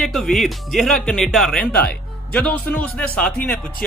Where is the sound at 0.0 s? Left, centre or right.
Centre.